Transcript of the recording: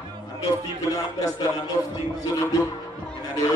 Enough people don't understand enough things you do. In the